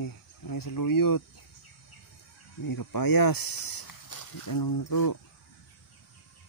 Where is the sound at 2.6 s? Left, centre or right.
Left.